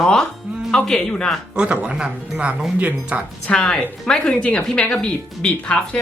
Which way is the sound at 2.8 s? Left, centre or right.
Right.